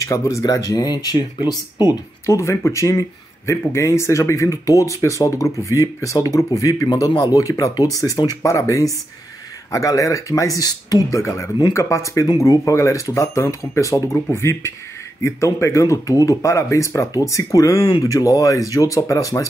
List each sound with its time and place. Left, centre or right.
0.0 s speech: left
2.2 s speech: left